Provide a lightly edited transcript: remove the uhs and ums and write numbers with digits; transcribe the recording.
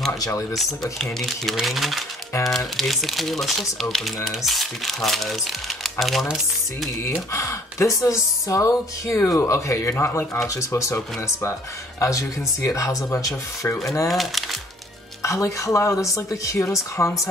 Not jelly, this is like a candy keyring. And basically, let's just open this because I want to see. This is so cute. Okay, you're not like actually supposed to open this, but as you can see, it has a bunch of fruit in it. Like, hello, this is like the cutest concept.